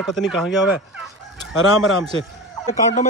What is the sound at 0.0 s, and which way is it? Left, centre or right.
Chicken, centre.